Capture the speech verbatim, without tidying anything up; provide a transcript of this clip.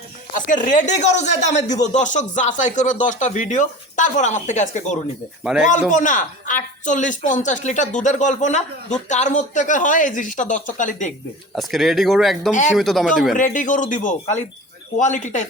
আজকে রেডি গরু যে দামে দিব, দর্শক যাচাই করবে দশটা ভিডিও, তারপর আমার থেকে আজকে গরু নিবে। মানে একদম- গল্প না, আটচল্লিশ পঞ্চাশ লিটার দুধের গল্প না, দুধ কার মধ্যে থেকে হয় এই জিনিসটা দর্শক খালি দেখবে। আজকে রেডি গরু একদম সীমিত দামে দিবেন। রেডি গরু দিব, খালি কোয়ালিটিটাই।